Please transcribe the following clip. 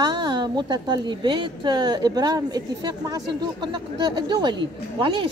متطلبات إبرام اتفاق مع صندوق النقد الدولي. وعلاش؟